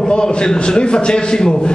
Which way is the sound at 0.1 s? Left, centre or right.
Left.